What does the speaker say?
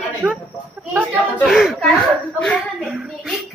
నీ ఇష్టం వచ్చినట్టు. కానీ ఒకవేళ.